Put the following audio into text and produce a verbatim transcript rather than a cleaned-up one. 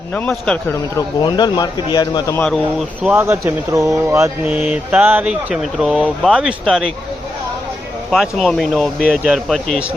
નમસ્કાર ખેડૂત મિત્રો, ગોંડલ માર્કેટ યાર્ડમાં તમારું સ્વાગત છે. મિત્રો, આજની તારીખ છે મિત્રો બાવીસ તારીખ, પાંચમો મહિનો બે હજાર પચીસ.